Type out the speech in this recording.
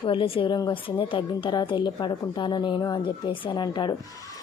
ఒళ్ళు శివరంగా వస్తుంది, తగ్గిన తర్వాత వెళ్ళి పడుకుంటాను నేను అని చెప్పేసి అని అంటాడు.